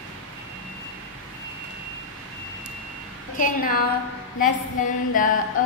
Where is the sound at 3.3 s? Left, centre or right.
Left.